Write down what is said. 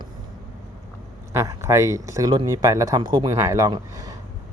อ่ะ ใครซื้อรุ่นนี้ไปแล้วทำคู่มือหายลอง